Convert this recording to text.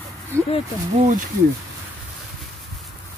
Что это? Булочки.